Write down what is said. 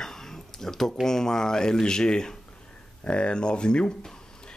Eu tô com uma LG 9000.